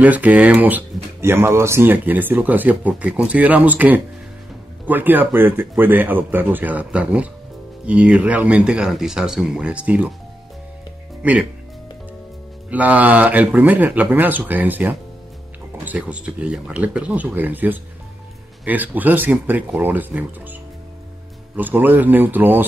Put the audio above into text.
Que hemos llamado así aquí en Estilocracia porque consideramos que cualquiera puede adoptarlos y adaptarlos y realmente garantizarse un buen estilo. Mire, la primera sugerencia, o consejo si usted quiere llamarle, pero son sugerencias, es usar siempre colores neutros. Los colores neutros